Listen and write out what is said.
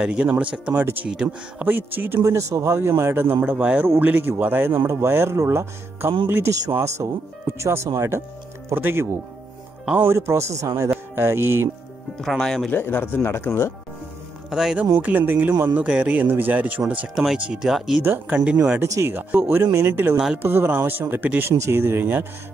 നമ്മൾ ശക്തമായിട്ട് ചീറ്റും. അപ്പോൾ ഈ ചീറ്റുമ്പോൾ സ്വാഭാവികമായിട്ട് നമ്മുടെ വയറ് ഉള്ളിലേക്ക് പോകും. അതായത് നമ്മുടെ വയറിലുള്ള കംപ്ലീറ്റ് ശ്വാസവും ഉച്ഛ്വാസവുമായിട്ട് പുറത്തേക്ക് പോകും. ആ ഒരു പ്രോസസ്സാണ് ഇത് ഈ പ്രാണായാമിൽ യഥാർത്ഥത്തിൽ നടക്കുന്നത്. അതായത് മൂക്കിൽ എന്തെങ്കിലും വന്നു കയറി എന്ന് വിചാരിച്ചുകൊണ്ട് ശക്തമായി ചീറ്റുക, ഇത് കണ്ടിന്യൂ ആയിട്ട് ചെയ്യുക. ഒരു മിനിറ്റിൽ 40 പ്രാവശ്യം റിപ്പീറ്റേഷൻ ചെയ്ത് കഴിഞ്ഞാൽ